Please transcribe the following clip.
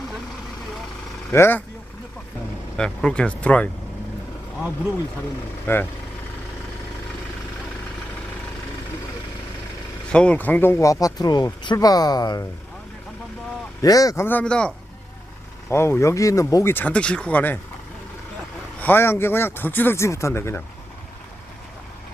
예? 네, 그렇게 해서 들어와요. 아, 물어보길 잘했네. 예. 서울 강동구 아파트로 출발. 아, 네, 감사합니다. 예, 감사합니다. 어우, 여기 있는 모기 잔뜩 싣고 가네. 하얀 게 그냥 덕지덕지 붙었네, 그냥.